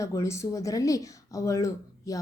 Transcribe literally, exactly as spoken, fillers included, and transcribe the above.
ಗೊಳಿಸುವುದರಲ್ಲಿ ಅವಳು.